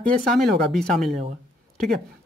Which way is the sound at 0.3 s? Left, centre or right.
Centre.